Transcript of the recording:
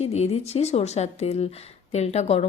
দিয়ে দিচ্ছি সরষার তেল। তেলটা গরম।